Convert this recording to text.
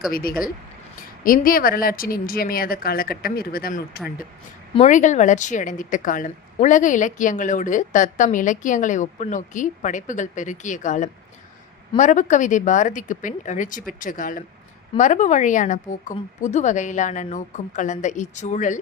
கவிதைகள். இந்திய வரலாற்றின் இன்றியமையாத காலகட்டம் 20ஆம் நூற்றாண்டு. மொழிகள் வளர்ச்சி அடைந்திட்ட காலம். உலக இலக்கியங்களோடு தத்தம் இலக்கியங்களை ஒப்பு நோக்கி படைப்புகள் பெருக்கிய காலம். மரபு கவிதை பாரதிக்கு பின் எழுச்சி பெற்ற காலம். மரபு வழியான போக்கும் புது வகையிலான நோக்கும் கலந்த இச்சூழல்.